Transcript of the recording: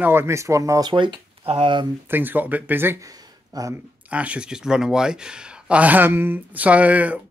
No, I missed one last week. Things got a bit busy. Ash has just run away. So